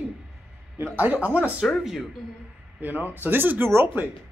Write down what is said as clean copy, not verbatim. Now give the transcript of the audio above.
You know, I want to serve you. You know, so this is good role play.